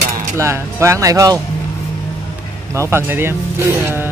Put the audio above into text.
Là có ăn này phải không? Mở phần này đi em.